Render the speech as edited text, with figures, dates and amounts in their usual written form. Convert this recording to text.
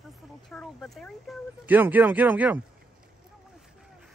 This little turtle, but there he goes. Get him, get him, get him, get him. I don't want to scare him.